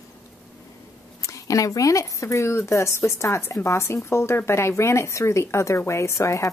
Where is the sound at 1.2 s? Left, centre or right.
Left.